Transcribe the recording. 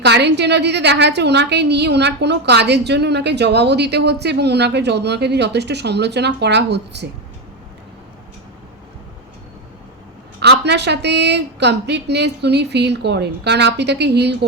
Current এনার্জিতে দেখা যাচ্ছে ওনাকে নিয়ে ওনার কোনো কাজের জন্য ওনাকে জবাবও দিতে হচ্ছে এবং ওনাকে নিয়ে যথেষ্ট সমালোচনা করা হচ্ছে। আপনার সাথে কমপ্লিটনেস উনি ফিল করেন, কারণ আপনি তাকে হিল।